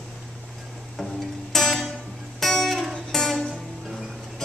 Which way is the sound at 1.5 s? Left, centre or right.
Centre.